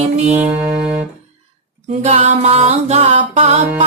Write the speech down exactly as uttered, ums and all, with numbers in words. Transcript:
নি গা মা গা পা।